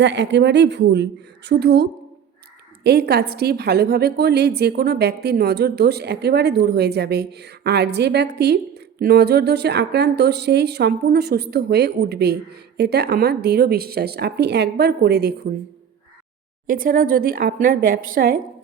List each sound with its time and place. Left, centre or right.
0.0 s a woman's voice: right
16.6 s a woman's voice: right